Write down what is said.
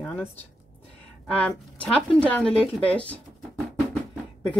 Honest. Tap them down a little bit because